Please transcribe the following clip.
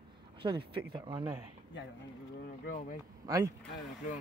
I should have fixed that right there. Yeah, I don't know, mate. Eh? I don't know.